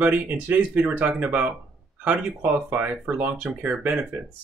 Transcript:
Everybody, in today's video we're talking about how do you qualify for long-term care benefits.